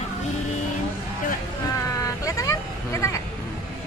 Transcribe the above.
Coba. Nah, kelihatan kan? Kelihatan nggak?